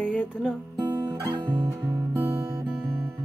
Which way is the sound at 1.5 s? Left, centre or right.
Right.